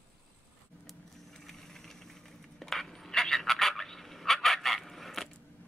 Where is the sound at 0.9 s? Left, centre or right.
Centre.